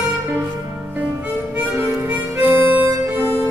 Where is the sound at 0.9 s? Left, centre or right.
Right.